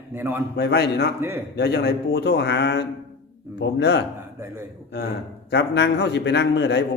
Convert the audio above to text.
แน่นอน ไว้ๆนี่เนาะ นี่ เดี๋ยวจังไดปู่โทรหาผมเด้อ ได้เลยโอเค กับนั่งเฮาสิไปนั่งมื้อใดผ